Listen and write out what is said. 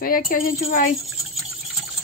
E aqui a gente vai.